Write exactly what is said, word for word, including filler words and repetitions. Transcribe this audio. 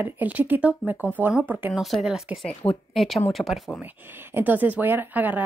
El chiquito me conformo porque no soy de las que se echa mucho perfume. Entonces voy a agarrar.